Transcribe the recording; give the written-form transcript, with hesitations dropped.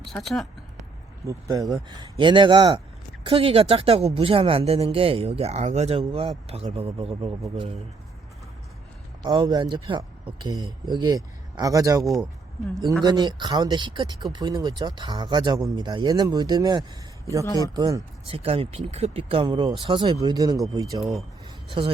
4,000원. 못 빼고. 얘네가 크기가 작다고 무시하면 안 되는 게 여기 아가자구가 바글바글바글바글바글. 아우, 왜 안 잡혀? 오케이. 여기 아가자구 은근히 가운데 희끗희끗 보이는 거 있죠? 다 아가자구입니다. 얘는 물들면 이렇게 이쁜 색감이 핑크빛감으로 서서히 물드는 거 보이죠? 서서히.